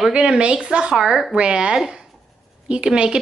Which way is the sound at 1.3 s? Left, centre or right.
Right.